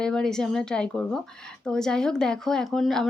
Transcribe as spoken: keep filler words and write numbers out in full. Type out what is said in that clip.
এবার এসে আমরা ট্রাই করব। তো যাই হোক, দেখো এখন আমরা।